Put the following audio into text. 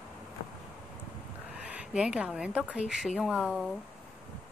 连老人都可以使用哦。